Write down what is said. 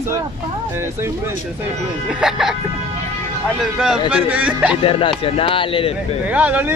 Soy influencer, soy influencer. Ando en todas partes. Internacional, eres. Regalo.